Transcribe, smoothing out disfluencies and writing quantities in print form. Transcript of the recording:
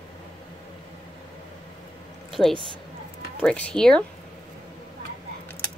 Place bricks here.